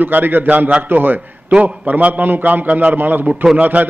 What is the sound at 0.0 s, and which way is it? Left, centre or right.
Speech, right.